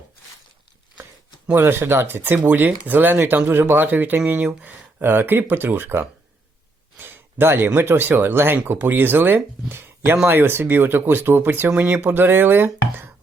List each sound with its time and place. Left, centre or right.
1.5 s speech: right